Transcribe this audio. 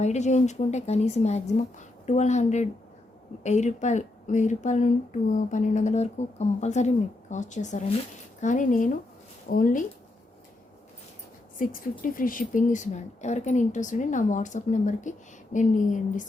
బయట చేయించుకుంటే కనీసం మ్యాక్సిమం 1200, 1000 రూపాయలు, 1000 రూపాయల నుండి 1200 వరకు కంపల్సరీ మీకు కాస్ట్ చేస్తారండి. కానీ నేను only 650 free shipping ఇస్తున్నాను. ఎవరికైనా ఇంట్రెస్ట్ ఉంటే నా వాట్సాప్ నెంబర్కి నేను.